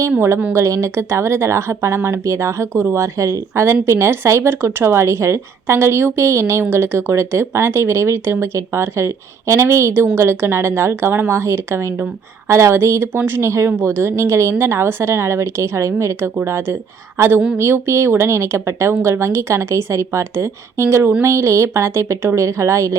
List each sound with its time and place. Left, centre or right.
0.5 s a woman's voice: right